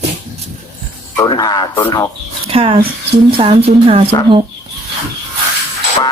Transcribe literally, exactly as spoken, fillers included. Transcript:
ศูนย์ห้าศูนย์หก ค่ะศูนย์สามศูนย์ห้าศูนย์หก